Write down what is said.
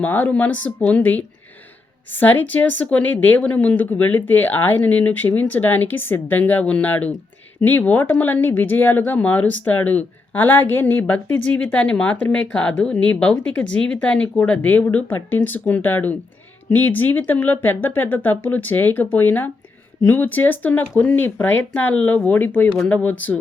మారు మనసు పొంది సరిచేసుకొని దేవుని ముందుకు వెళితే ఆయన నిన్ను క్షమించడానికి సిద్ధంగా ఉన్నాడు. నీ ఓటములన్నీ విజయాలుగా మారుస్తాడు. అలాగే నీ భక్తి జీవితాన్ని మాత్రమే కాదు, నీ భౌతిక జీవితాన్ని కూడా దేవుడు పట్టించుకుంటాడు. నీ జీవితంలో పెద్ద పెద్ద తప్పులు చేయకపోయినా నువ్వు చేస్తున్న కొన్ని ప్రయత్నాలలో ఓడిపోయి ఉండవచ్చు.